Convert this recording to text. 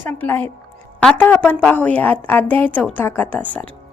संपला आहे. आता आपण पाहूयात अध्याय चौथा कथासार.